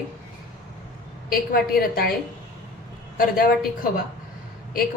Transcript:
एक वाटी रताळे, अर्धा वाटी खवा, एक.